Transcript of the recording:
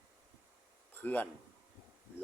เพื่อน